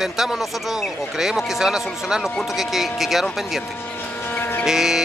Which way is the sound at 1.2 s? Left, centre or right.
Centre.